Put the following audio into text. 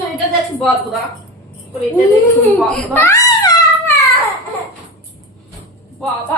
এটা দিয়ে বাঁধবো, দাঁড়া। তোর এটা দিয়ে বাঁধবো, দাঁড়া। বাবা।